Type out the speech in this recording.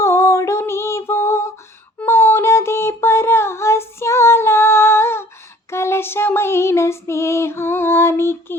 తోడు నీవు, మౌనదీప రహస్యాల కలశమైన స్నేహానికి.